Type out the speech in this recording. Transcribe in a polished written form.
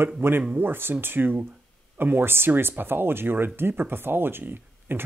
But when it morphs into a more serious pathology or a deeper pathology in